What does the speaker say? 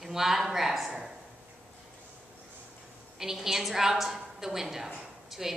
And Juan grabs her. And he hands her out the window to a